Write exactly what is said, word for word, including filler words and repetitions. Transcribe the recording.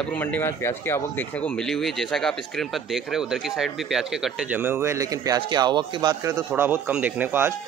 मंडी में आज प्याज की आवक देखने को मिली हुई है। जैसा कि आप स्क्रीन पर देख रहे हो, उधर की साइड भी प्याज के कट्टे जमे हुए हैं, लेकिन प्याज की आवक की बात करें तो थोड़ा बहुत कम देखने को आज।